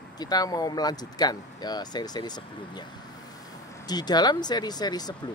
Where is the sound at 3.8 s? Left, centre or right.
Centre.